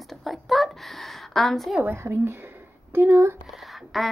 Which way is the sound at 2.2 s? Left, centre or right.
Right.